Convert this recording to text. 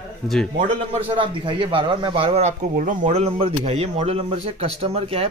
जी। Model number sir आप दिखाइए बार बार, मैं बार बार आपको बोल रहा हूँ मॉडल नंबर दिखाइए। मॉडल नंबर से कस्टमर क्या है।